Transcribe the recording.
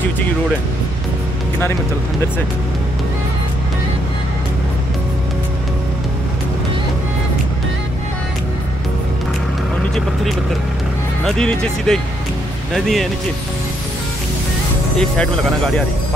ऊंची की रोड है, किनारे में चल अंदर से। और नीचे पत्थर ही पत्थर, नदी नीचे सीधे नदी है नीचे। एक साइड में लगाना, गाड़ी आ रही है।